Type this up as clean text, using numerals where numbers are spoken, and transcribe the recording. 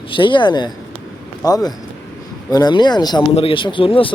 Şey yani. Abi önemli yani, sen bunları geçmek zorundasın.